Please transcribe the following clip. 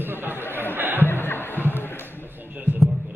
O să încerc să fac o